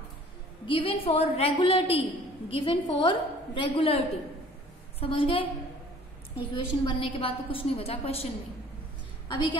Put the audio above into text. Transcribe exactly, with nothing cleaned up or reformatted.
Given for regularity, given for regularity. समझ गए? Equation बनने के बाद तो कुछ नहीं बचा क्वेश्चन में। अभी क्या।